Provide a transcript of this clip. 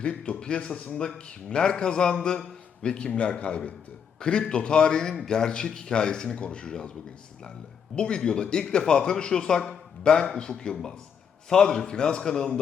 Kripto piyasasında kimler kazandı ve kimler kaybetti? Kripto tarihinin gerçek hikayesini konuşacağız bugün sizlerle. Bu videoda ilk defa tanışıyorsak ben Ufuk Yılmaz. Sadece Finans kanalında.